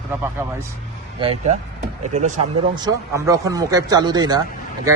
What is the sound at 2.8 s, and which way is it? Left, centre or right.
Speech, centre.